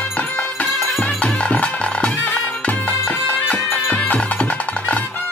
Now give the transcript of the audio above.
(no speech)